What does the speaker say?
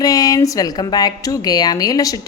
Friends, welcome back to Gayami.